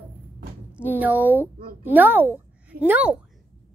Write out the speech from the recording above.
No. No. No.